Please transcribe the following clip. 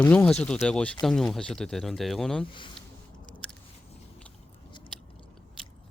가정용 하셔도 되고 식당용 하셔도 되는데, 이거는.